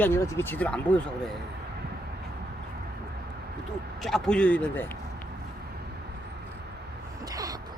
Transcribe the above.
아니라 이게 제대로 안 보여서 그래. 또 쫙 보여줘야 되는데.